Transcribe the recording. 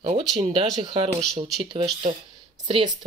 Очень даже хорошая, учитывая, что средство